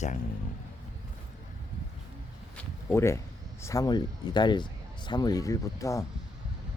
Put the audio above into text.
장. 올해 3월 이달 3월 1일부터.